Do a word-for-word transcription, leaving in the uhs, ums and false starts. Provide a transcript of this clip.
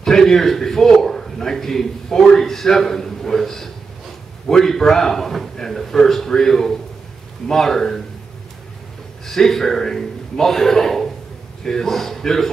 Ten years before, nineteen forty-seven, was Woody Brown and the first real modern seafaring multi-hull, his beautiful.